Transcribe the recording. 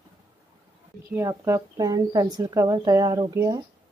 देखिए आपका pen pencil cover तैयार हो गया है।